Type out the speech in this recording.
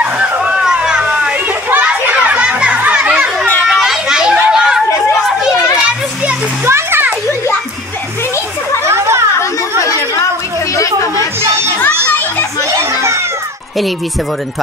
Elevii se vor întoarce.